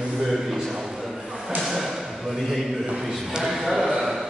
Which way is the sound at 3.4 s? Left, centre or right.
Centre.